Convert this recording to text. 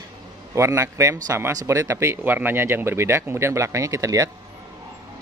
Warna krem sama seperti, tapi warnanya yang berbeda. Kemudian belakangnya kita lihat.